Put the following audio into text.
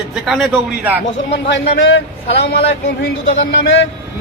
যেখানে দৌড়ি রাখ। মুসলমান ভাইয়ের নামে সালাম আলাইকুম, হিন্দু দাদার নামে।